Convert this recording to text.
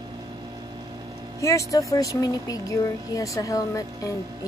Here's the first minifigure. He has a helmet and a